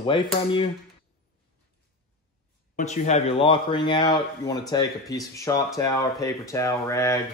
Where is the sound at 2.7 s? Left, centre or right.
Left.